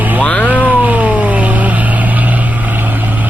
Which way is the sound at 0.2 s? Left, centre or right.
Left.